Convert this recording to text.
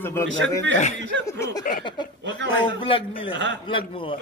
Sa vlog natin. I-shot mo yan, i-shot mo. Huwag ka Oh, vlog nila. Vlog mo ah.